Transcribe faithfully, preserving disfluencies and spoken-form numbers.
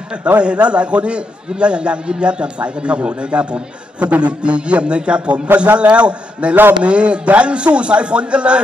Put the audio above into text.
แต่ว่าเห็นแล้วหลายคนนี่ยิ้มแย้มอย่างยังยิ้มแย้มแจ่มใสกันดีอยู่นะครับผมสปิริตดีเยี่ยมนะครับผมเพราะฉะนั้นแล้วในรอบนี้แดนสู้สายฝนกันเลย